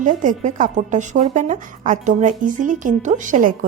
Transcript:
দেখবে কাপড়টা সরবে না আর তোমরা ইজিলি কিন্তু সেলাই।